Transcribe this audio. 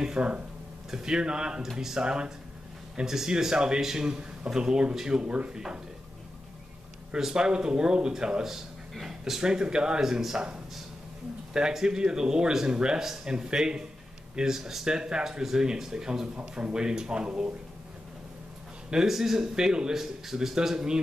Firm, to fear not and to be silent, and to see the salvation of the Lord which he will work for you today. For despite what the world would tell us, the strength of God is in silence. The activity of the Lord is in rest, and faith is a steadfast resilience that comes from waiting upon the Lord. Now, this isn't fatalistic, so this doesn't mean